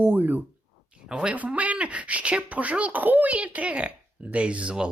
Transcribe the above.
Ви в мене ще пожалкуєте. Десь з.